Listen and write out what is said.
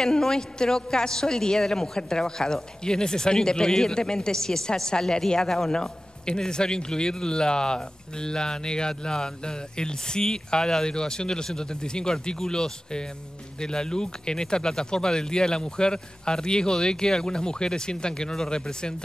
En nuestro caso, el Día de la Mujer Trabajadora. Y es necesario independientemente si es asalariada o no. Es necesario incluir el sí a la derogación de los 135 artículos de la LUC en esta plataforma del Día de la Mujer, a riesgo de que algunas mujeres sientan que no lo representan.